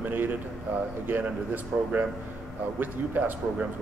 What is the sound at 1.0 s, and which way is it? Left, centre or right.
Speech, right.